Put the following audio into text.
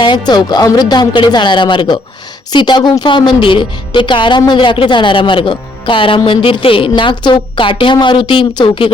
विनायक चौक अमृतधामकडे जाणारा मार्ग, सीतागुंफा मंदिर ते काळाराम मंदिराकडे जाणारा मार्ग, काळाराम मंदिर ते नाग चौक काठ्या मारुती चौकीकडे.